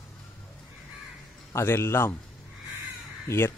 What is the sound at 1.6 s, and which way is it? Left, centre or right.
Speech, left.